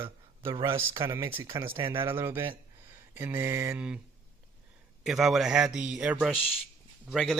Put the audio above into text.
The rust kind of makes it kind of stand out a little bit. And then if I would have had the airbrush regular.